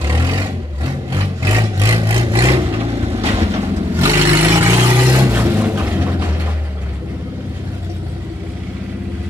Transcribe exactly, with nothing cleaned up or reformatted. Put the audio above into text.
(no speech)